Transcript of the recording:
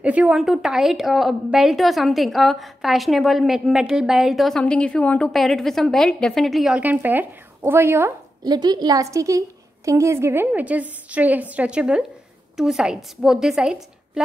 If you want to tie it a belt or something, a fashionable metal belt or something, if you want to pair it with some belt, definitely you all can pair. Over here, little elasticy thingy is given, which is stretchable, two sides, both the sides.